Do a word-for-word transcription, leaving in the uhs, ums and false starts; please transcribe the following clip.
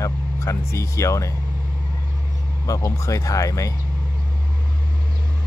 ครับคันสีเขียวเนี่ย ว่าผมเคยถ่ายไหม